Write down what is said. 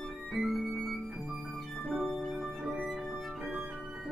(no speech)